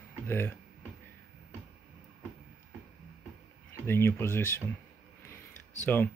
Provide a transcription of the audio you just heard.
the new position. So.